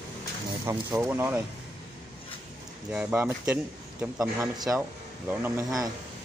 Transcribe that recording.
Này, thông số của nó đây, dài 3m9, chống tầm 2m6, lỗ 52.